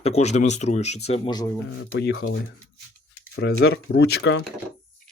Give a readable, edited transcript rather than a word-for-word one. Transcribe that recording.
Також демонструю, що це можливо. Поїхали. Фрезер, ручка.